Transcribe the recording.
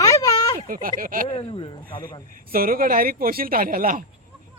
सरू का डायरेक्ट पोशील ठाण्याला.